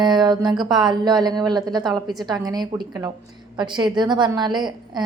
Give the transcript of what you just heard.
ഒന്നെങ്കിൽ പാലിലോ അല്ലെങ്കിൽ വെള്ളത്തിലോ തിളപ്പിച്ചിട്ട് അങ്ങനെ കുടിക്കണം. പക്ഷേ ഇതെന്ന് പറഞ്ഞാൽ.